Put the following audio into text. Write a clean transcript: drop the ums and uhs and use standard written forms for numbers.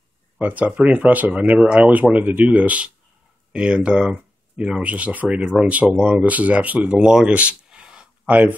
But pretty impressive. I always wanted to do this, and you know, I was just afraid to run so long. This is absolutely the longest I've